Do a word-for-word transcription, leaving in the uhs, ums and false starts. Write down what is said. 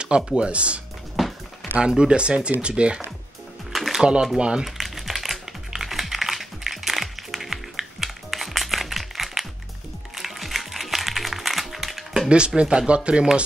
Upwards, and do the same thing to the colored one. This printer got three months.